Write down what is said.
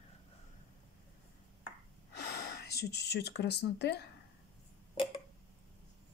Еще чуть-чуть красноты.